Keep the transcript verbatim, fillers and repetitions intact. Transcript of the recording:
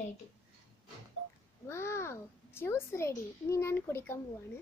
Ready. Wow, juice ready. ഇനി ഞാൻ കുടിക്കാൻ പോവാണ്.